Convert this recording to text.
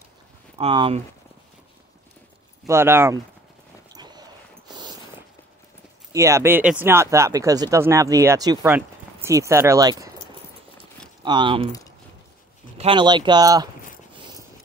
Yeah, but it's not that because it doesn't have the two front teeth that are like, kind of like,